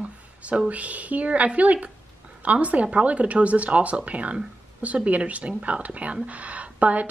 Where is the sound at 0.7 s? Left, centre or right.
Right.